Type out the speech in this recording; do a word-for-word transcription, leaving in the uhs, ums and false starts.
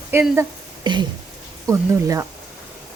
എന്താ? ഏയ്, ഒന്നുമില്ല.